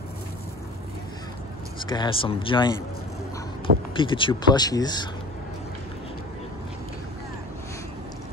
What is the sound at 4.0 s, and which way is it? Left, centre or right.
Speech, centre.